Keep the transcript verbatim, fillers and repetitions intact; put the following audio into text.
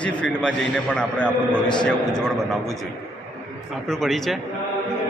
બીજી ફિલ્ડમાં જઈને પણ આપણે આપણું ભવિષ્ય ઉજ્જવળ બનાવવું જોઈએ. આપણો પરિચય?